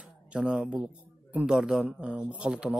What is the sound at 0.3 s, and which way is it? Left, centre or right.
Speech, centre.